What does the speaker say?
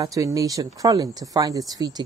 To a nation crawling to find its feet.